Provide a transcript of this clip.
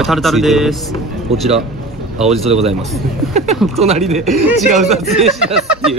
タルタルです。こちら青じそでございます。隣で違う撮影しだすっていう。